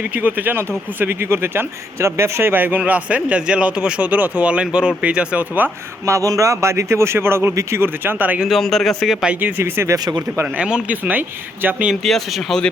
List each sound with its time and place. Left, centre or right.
0.1 s speech: right
2.5 s a man's voice: right
6.1 s speech: right
8.0 s a man's voice: right
8.4 s speech: centre
9.4 s speech: right
10.6 s speech: centre
10.8 s speech: right
12.0 s speech: centre